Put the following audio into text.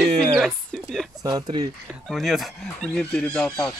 Нифига себе. Смотри, мне передал так.